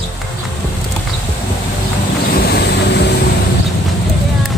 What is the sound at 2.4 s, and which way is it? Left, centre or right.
Boat, left.